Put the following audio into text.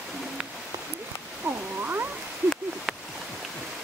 Aww.